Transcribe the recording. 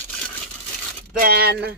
Then